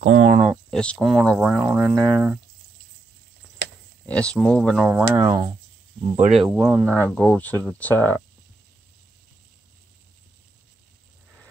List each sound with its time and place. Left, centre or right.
0.0 s speech: right
0.5 s speech: centre
4.0 s speech: centre